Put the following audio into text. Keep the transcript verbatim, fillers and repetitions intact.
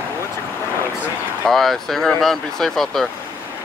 What's your complaint about, sir? All right, same here, man. Be safe out there.